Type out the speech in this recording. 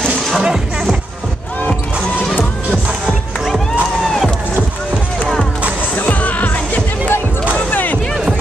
Come on, get them legs moving.